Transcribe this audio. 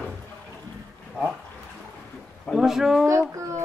Bonjour.